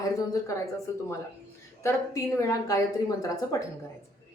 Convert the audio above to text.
बाहेर जाऊन जर करायचं असेल तुम्हाला तर 3 वेळा गायत्री मंत्राचं पठण करायचं.